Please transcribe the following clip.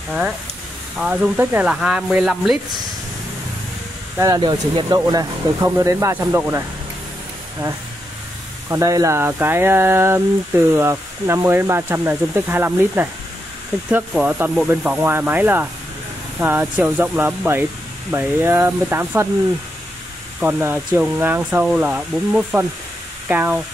Đấy. Dung tích này là 25 lít. Đây là điều chỉnh nhiệt độ này, từ 0 đến 300 độ này. Đấy. Còn đây là cái từ 50 đến 300 này, dung tích 25 lít này. Kích thước của toàn bộ bên vỏ ngoài máy là chiều rộng là 78 phân, còn chiều ngang sâu là 41 phân, cao.